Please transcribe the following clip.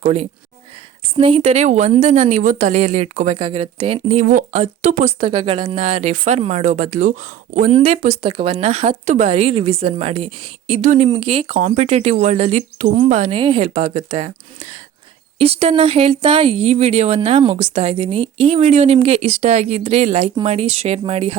ಸ್ನೇಹಿತರೆ, ಒಂದನ್ನು ನೀವು ತಲೆಯಲ್ಲಿ ಇಟ್ಕೋಬೇಕಾಗಿರುತ್ತೆ. ನೀವು 10 ಪುಸ್ತಕಗಳನ್ನು ರೆಫರ್ ಮಾಡೋ ಬದಲು ಒಂದೇ ಪುಸ್ತಕವನ್ನು 10 ಬಾರಿ ರಿವಿಷನ್ ಮಾಡಿ. ಇದು ನಿಮಗೆ ಕಾಂಪಿಟೇಟಿವ್ ವರ್ಲ್ಡಲ್ಲಿ ತುಂಬಾ ಹೆಲ್ಪ್ ಆಗುತ್ತೆ. ಇಷ್ಟನ್ನು ಹೇಳ್ತಾ ಈ ವಿಡಿಯೋವನ್ನು ಮುಗಿಸ್ತಾ ಇದ್ದೀನಿ. ಈ ವಿಡಿಯೋ ನಿಮಗೆ ಇಷ್ಟ ಆಗಿದ್ದರೆ ಲೈಕ್ ಮಾಡಿ, ಶೇರ್ ಮಾಡಿ.